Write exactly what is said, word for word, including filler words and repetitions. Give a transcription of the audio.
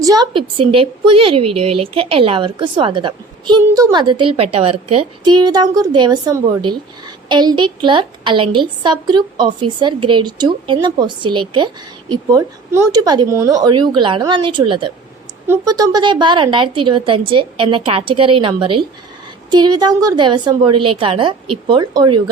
Job ടിപ്സിന്റെ പുതിയൊരു വീഡിയോയിലേക്ക് എല്ലാവർക്കും സ്വാഗതം. ഹിന്ദു മതത്തിൽപ്പെട്ടവർക്ക് തിരുവിതാംകൂർ ദേവസ്വം ബോർഡിൽ L D clerk അല്ലെങ്കിൽ Sub Group Officer Grade Two എന്ന പോസ്റ്റിലേക്ക് ഇപ്പോൾ നൂറ്റി പതിമൂന്ന് ഒഴിവുകളാണ് വന്നിട്ടുള്ളത്. മുപ്പത്തൊമ്പത് ബാർ രണ്ടായിരത്തി ഇരുപത്തഞ്ച് എന്ന കാറ്റഗറി നമ്പറിൽ തിരുവിതാംകൂർ ദേവസ്വം ബോർഡിലേക്കാണ് ഇപ്പോൾ ഒഴിവുകൾ.